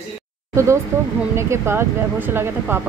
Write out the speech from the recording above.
तो दोस्तों घूमने के बाद वैभव चला गया था पापा।